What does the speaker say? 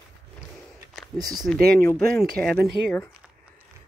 This is the Daniel Boone cabin here.